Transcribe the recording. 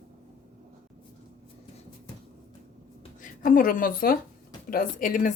Hamurumuzu biraz elimiz